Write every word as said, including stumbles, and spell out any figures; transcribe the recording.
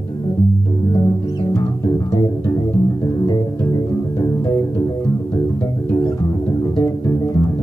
(no speech)